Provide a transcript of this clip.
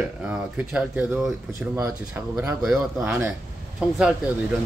교체할 때도 보시는 바와 같이 작업을 하고요. 또 안에 청소할 때도 이런.